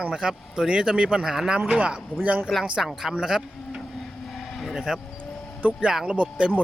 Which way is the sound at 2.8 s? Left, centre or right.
Centre.